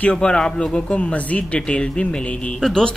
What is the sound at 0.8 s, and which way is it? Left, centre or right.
Speech, left.